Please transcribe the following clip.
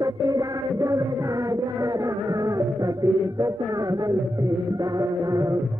राघव राजा राम, पतित पावन सीताराम।